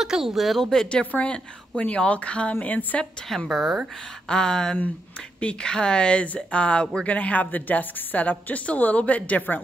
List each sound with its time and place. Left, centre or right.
0.0 s speech: centre
0.7 s speech: centre; by 3.1 s left
3.4 s speech: centre
4.3 s speech: centre; by 9.6 s left